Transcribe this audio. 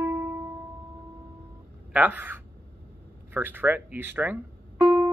F, first fret, E string.